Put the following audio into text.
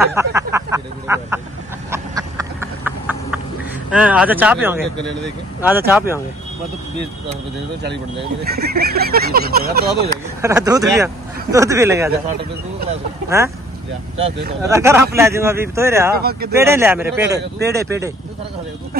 हाँ, आजा चाय पियोगे, आजा चाय पियोगे। मतलब 20-10 रुपए दे दो, 40 बन जाएंगे मेरे। तो हो जाएगी। अरे दूध भी लेंगे आजा। 60 रुपए दूध ग्लास। हैं? अरे घर आप ले दूंगा अभी तो ही रहा। पेड़े ले मेरे, पेड़े पेड़े पेड़े।